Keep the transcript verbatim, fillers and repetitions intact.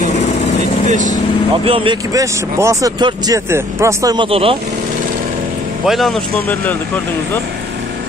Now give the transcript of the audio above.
эки беш. Объем эки беш, баасы төрт жети. Простой мотор, а? Байланыш номерлерди көрдүңүздөр.